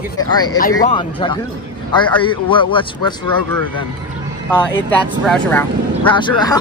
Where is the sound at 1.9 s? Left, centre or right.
Centre.